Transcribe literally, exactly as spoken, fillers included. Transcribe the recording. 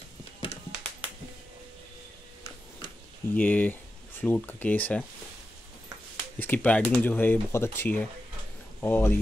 ये फ्लूट का केस है, इसकी पैडिंग जो है ये बहुत अच्छी है और।